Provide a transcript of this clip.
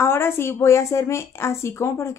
Ahora sí voy a hacerme así como para que